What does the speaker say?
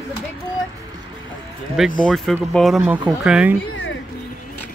The big boy? Big boy Fukubotam on cocaine. Here.